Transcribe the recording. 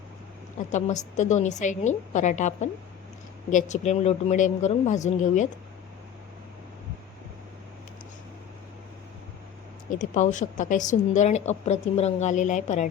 आता मस्त दोन्ही साईडनी पराठा आपण गॅसची flame low to medium करून भाजून घेऊयात. इथे पाहू शकता काही सुंदर आणि अप्रतिम रंग आलेला आहे पराठा.